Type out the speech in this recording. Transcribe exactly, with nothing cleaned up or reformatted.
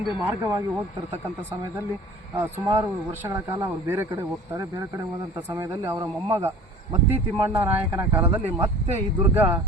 ಮಾರ್ಗವಾಗಿ ಹೋಗ್ತಿರ್ತಕ್ಕಂಥ ಸಮಯದಲ್ಲಿ ಆ, ಸುಮಾರು ವರ್ಷಗಳ ಕಾಲ ಅವರು ಬೇರೆ ಕಡೆ ಹೋಗ್ತಾರೆ. ಬೇರೆ ಕಡೆ ಹೋದಂಥ ಸಮಯದಲ್ಲಿ ಅವರ ಮೊಮ್ಮಗ ಮತ್ತಿ ತಿಮ್ಮಣ್ಣ ನಾಯಕನ ಕಾಲದಲ್ಲಿ ಮತ್ತೆ ಈ ದುರ್ಗ.